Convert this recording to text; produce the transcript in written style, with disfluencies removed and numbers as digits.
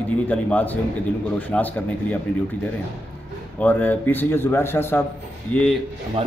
दीनी तालीमात से उनके दिलों को रोशनास करने के लिए अपनी ड्यूटी दे रहे हैं। और पीर सैयद ज़ुबैर शाह साहब ये हमारे।